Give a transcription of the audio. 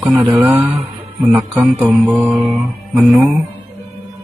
Adalah menekan tombol menu.